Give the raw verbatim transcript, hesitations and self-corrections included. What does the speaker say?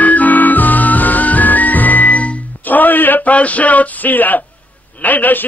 To je pa že od sile. Najmlajši.